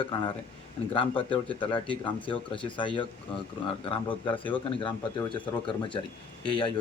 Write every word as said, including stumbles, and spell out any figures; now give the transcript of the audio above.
राहणार आहे आणि ग्रामपातळीवरचे तलाठी, ग्रामसेवक, कृषी सहाय्यक, अ, ग्रामरोजगार सेवक आणि ग्रामपातळीवरचे सर्व कर्मचारी हे या.